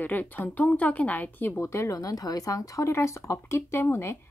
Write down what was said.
전통적인 IT 모델로는 더 이상 처리할 수 없기 때문에.